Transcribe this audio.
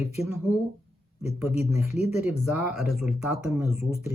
Брифінгу відповідних лідерів за результатами зустрічі.